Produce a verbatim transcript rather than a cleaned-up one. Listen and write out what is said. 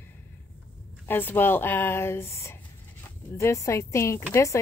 As well as this, I think, this.